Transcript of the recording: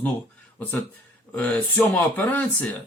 Знову, оце сьома операція.